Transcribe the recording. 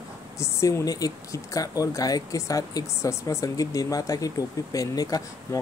जिससे उन्हें एक गीतकार और गायक के साथ एक चश्मा संगीत निर्माता की टोपी पहनने का।